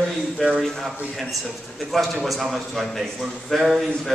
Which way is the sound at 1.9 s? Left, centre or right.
Centre.